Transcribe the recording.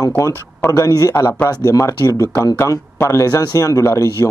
Rencontre organisée à la place des martyrs de Kankan par les enseignants de la région.